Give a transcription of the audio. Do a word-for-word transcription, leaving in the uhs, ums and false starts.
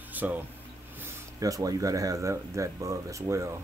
So that's why you gotta have that, that bulb as well.